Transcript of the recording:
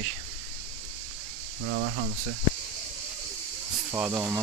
Buralar hamısı istifadə olunur.